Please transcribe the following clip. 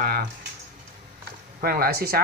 Khoan lại xí 6.